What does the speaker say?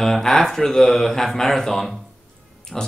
After the half marathon, I was